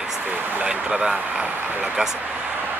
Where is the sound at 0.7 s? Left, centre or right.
Right.